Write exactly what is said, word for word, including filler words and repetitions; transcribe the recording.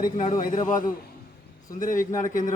తారీఖు నాడు హైదరాబాదు సుందరయ్య విజ్ఞాన కేంద్రం.